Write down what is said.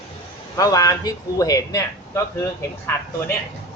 เมื่อวานที่ครูเห็นเนี่ยก็คือเข็มขัดตัวเนี้ย